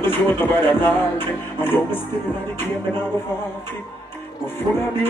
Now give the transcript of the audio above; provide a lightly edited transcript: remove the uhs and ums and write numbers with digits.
Zone, nobody call me. I yo, me still in the game, and I go forfeit. But full of beer.